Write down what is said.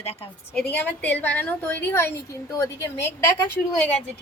দেখা হচ্ছে। এদিকে আমার তেল বানানো তৈরি হয়নি, কিন্তু ওদিকে মেঘ ডাকা শুরু হয়ে গেছে।